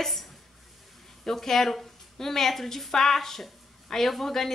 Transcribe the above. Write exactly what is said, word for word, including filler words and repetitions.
Eu quero um metro de faixa, aí eu vou organizar.